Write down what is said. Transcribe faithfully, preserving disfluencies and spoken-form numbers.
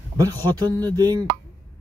Bir xotinni deng.